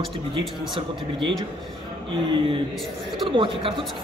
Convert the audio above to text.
Tri-Brigade, insano contra Tri-Brigade. E foi tudo bom aqui, cara. Tudo que